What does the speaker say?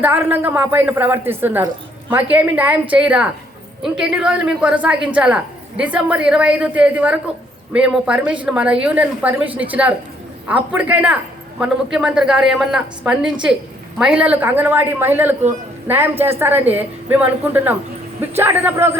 దారుణంగా మా పైన ప్రవర్తిస్తున్నారు. మాకేమి న్యాయం చేయరా? ఇంకెన్ని రోజులు మేము కొనసాగించాలా? డిసెంబర్ 25 తేదీ వరకు మేము పర్మిషన్, మన యూనియన్ పర్మిషన్ ఇచ్చినారు. అప్పటికైనా మన ముఖ్యమంత్రి గారు ఏమన్నా స్పందించి మహిళలకు, అంగన్వాడీ మహిళలకు న్యాయం చేస్తారని మేము అనుకుంటున్నాం. భిక్షాటన ప్రోగ్రాం.